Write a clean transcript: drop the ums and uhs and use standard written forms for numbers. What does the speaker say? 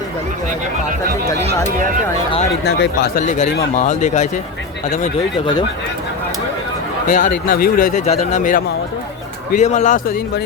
ગલી કહેવાય છે. પાછળની ગલીમાં આવી ગયા છે અને આ રીતના કંઈ પાછળની ગલીમાં માહોલ દેખાય છે. આ તમે જોઈ શકો છો એ આ રીતના વ્યૂ રહે છે. જાદરના મેળામાં આવો તો વિડીયોમાં લાસ્ટ સુધી બની.